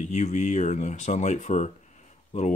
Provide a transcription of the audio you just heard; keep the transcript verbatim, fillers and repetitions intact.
U V or in the sunlight for a little